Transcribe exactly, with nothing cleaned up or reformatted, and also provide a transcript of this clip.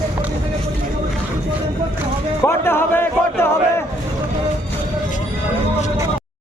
করতে হবে, করতে হবে।